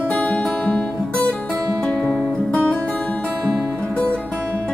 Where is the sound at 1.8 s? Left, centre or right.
Centre.